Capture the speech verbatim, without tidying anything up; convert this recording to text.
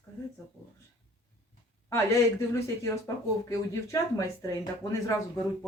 Сказати забула вже. А, я як дивлюсь, які розпаковки у дівчат майстринь, так вони зразу беруть.